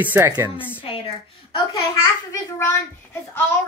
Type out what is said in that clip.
Seconds. Commentator. Okay, half of his run has already.